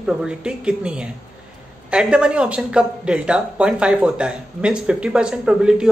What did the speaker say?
Probability कितनी है। At the money option का डेल्टा 0.5 होता है, मीन्स 50% प्रोबेबिलिटी।